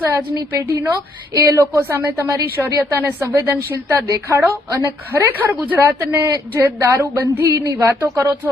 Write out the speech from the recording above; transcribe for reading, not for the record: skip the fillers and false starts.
આજની પેઢીનો, એ લોકો સામે તમારી શૌર્યતા અને સંવેદનશીલતા દેખાડો અને ખરેખર ગુજરાતને જે દારૂબંધીની વાતો કરો છો.